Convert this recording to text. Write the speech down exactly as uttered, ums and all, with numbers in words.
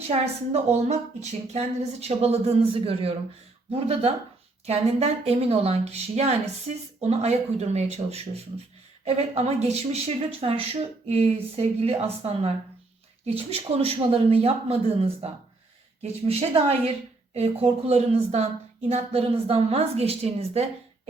İçerisinde olmak için kendinizi çabaladığınızı görüyorum. Burada da kendinden emin olan kişi, yani siz ona ayak uydurmaya çalışıyorsunuz. Evet, ama geçmişi lütfen şu e, sevgili aslanlar, geçmiş konuşmalarını yapmadığınızda, geçmişe dair e, korkularınızdan, inatlarınızdan vazgeçtiğinizde.